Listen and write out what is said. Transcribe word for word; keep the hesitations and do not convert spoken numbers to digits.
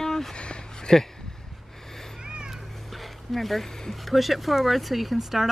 Okay. Remember, push it forward so you can start.